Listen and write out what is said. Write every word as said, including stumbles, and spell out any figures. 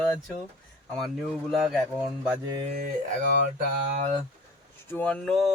আছো। আমার new blog এখন বাজে এগারোটা চুয়ান্ন।